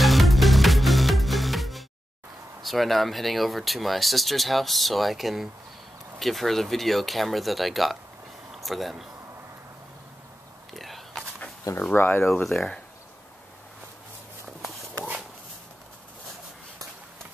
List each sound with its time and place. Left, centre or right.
0.0 s music: centre
2.6 s speech: centre
10.7 s whispering: centre
11.9 s speech: left
12.4 s speech: centre